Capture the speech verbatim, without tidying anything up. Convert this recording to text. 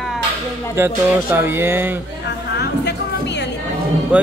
Ya todo está bien. Ajá. ¿Usted cómo mira, Lita? Pues